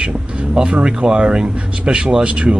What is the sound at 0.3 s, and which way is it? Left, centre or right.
Speech, right.